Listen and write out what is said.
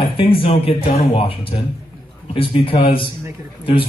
Things don't get done in Washington is because there's